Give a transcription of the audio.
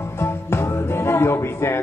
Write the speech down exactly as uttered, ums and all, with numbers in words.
You'll be dancing.